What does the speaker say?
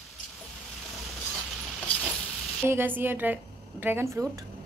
ये गाइस ये dragon fruit.